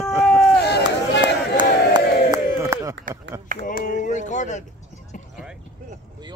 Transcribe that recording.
So recorded. All right.